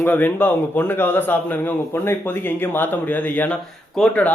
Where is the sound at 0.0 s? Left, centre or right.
Left.